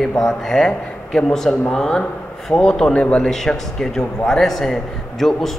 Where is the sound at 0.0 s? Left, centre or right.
Centre.